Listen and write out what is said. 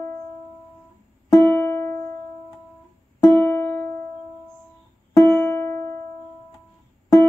(no speech)